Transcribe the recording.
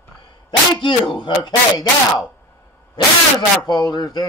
Thank you. Okay, now, there's our folders.